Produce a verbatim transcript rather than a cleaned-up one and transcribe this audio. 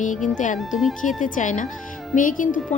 মেয়ে কিন্তু একদমই খেতে চায় না। মেয়ে কিন্তু।